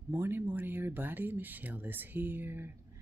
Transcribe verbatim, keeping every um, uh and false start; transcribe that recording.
Morning, morning, everybody. Michelle is here.